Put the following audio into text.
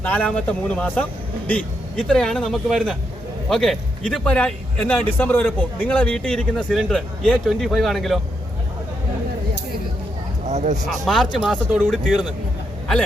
നാലാമത്തെ 3 മാസം ഡി. ഇത്രയാണ് നമുക്ക് വരുന്നത്. ഓക്കെ, ഇതിപ്പോ എന്നാ ഡിസംബർ വരെ പോകും. നിങ്ങളെ വീട്ടിൽ ഇരിക്കുന്ന സിലിണ്ടർ A25 ആണെങ്കിലോ മാർച്ച് മാസത്തോടു കൂടി തീർന്ന്, അല്ലേ?